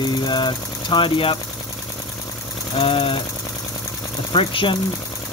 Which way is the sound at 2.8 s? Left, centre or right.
Left.